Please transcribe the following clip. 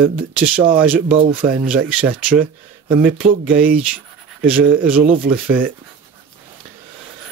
To size at both ends, etc. And my plug gauge is a lovely fit.